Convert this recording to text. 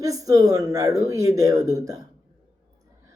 చూపిస్తూ ఉన్నాడు ఈ దేవదూత.